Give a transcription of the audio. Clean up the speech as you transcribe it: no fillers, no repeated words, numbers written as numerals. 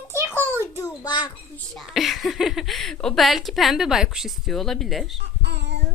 Ki koydu baykuşa. O belki pembe baykuş istiyor olabilir.